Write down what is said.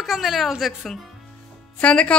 Bakalım neler alacaksın. Sen de kal.